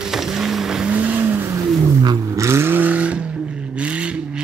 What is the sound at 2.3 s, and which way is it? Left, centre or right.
Vehicle, right.